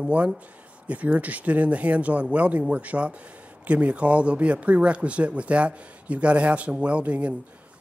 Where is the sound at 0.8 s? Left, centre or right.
Right.